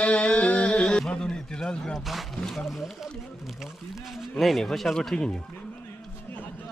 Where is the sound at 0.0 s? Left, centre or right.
Left.